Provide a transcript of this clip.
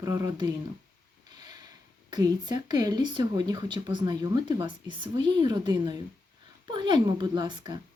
Про родину. Киця Келлі сьогодні хоче познайомити вас із своєю родиною. Погляньмо, будь ласка.